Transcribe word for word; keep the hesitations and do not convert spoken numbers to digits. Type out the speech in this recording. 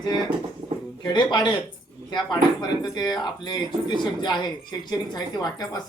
जे खेडेपाडे आहेत, त्या पाड्यांपर्यंत ते आपले एज्युकेशन जे आहे, शैक्षणिक साहित्य वाटप असेल.